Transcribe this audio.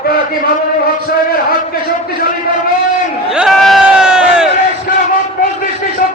আপনারা কি মামুনুল হক সাহেবের হাতকে শক্তিশালী করবেন? বাংলাদেশ খেলাফত মজলিসকে।